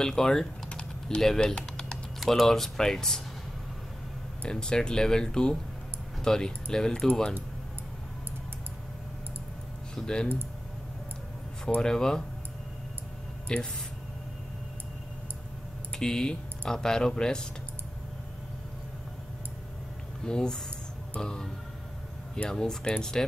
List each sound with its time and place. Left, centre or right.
0.0 s speech: centre
1.5 s typing: centre
2.1 s speech: centre
4.4 s speech: centre
10.0 s speech: centre
11.8 s speech: centre
13.5 s speech: centre
16.0 s speech: centre
20.2 s speech: centre
21.1 s music: centre
22.3 s speech: centre